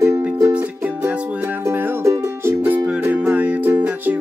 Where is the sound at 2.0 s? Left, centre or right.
Right.